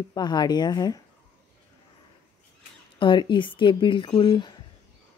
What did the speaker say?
पहाड़ियाँ हैं और इसके बिल्कुल।